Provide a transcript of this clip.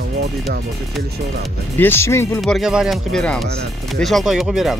Vodiydan bo'lsa kelishaveramiz. 5000 pul borga variant qilib beramiz. 5-6 oyga qilib beramiz.